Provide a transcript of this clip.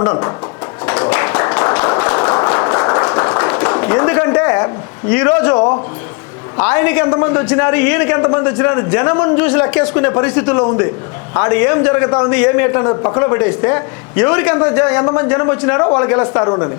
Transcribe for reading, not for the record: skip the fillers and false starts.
ఉండను. ఎందుకంటే ఈరోజు ఆయనకి ఎంతమంది వచ్చినారు, ఈయనకి ఎంతమంది వచ్చినారు జనమును చూసి లెక్కేసుకునే పరిస్థితుల్లో ఉంది. ఆడ ఏం జరుగుతూ ఉంది ఏమి ఎట్లా పక్కలో పెట్టేస్తే ఎవరికి ఎంతమంది జనం వచ్చినారో వాళ్ళు గెలుస్తారు అని.